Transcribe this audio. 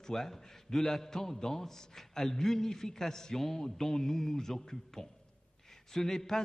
Fois de la tendance à l'unification dont nous nous occupons. Ce n'est pas